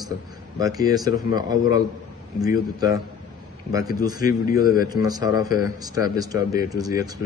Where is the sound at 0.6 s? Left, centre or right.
Centre.